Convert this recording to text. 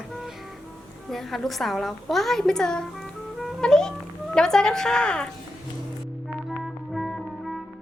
เนี่ยค่ะลูกสาวเราว้ายไม่เจอ มานี่เดี๋ยวมาเจอกันค่ะ